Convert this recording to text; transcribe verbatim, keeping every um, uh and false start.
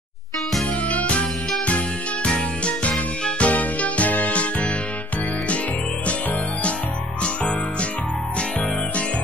(no speech)